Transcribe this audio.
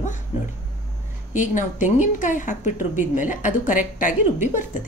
ನೋಡಿ, ಈಗ ನಾವು ತೆಂಗಿನಕಾಯಿ ಹಾಕ್ಬಿಟ್ಟು ರುಬ್ಬಿದ ಮೇಲೆ ಅದು ಕರೆಕ್ಟಾಗಿ ರುಬ್ಬಿ ಬರ್ತದೆ.